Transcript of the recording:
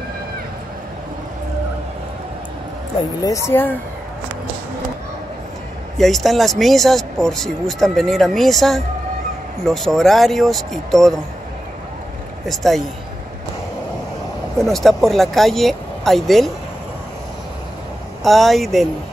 La iglesia. Y ahí están las misas, por si gustan venir a misa, los horarios y todo. Está ahí. Bueno, está por la calle Aidel. Aidel.